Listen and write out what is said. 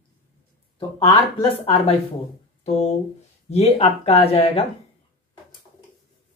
तो r plus r by 4, तो ये आपका आ जाएगा।